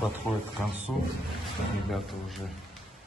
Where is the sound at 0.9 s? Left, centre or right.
Centre.